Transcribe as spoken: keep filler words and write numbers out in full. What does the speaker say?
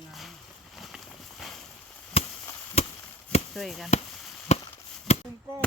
ช่วยกัน คุณโก้